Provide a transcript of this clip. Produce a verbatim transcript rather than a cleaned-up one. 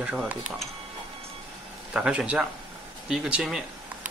介绍的地方，打开选项，第一个界面。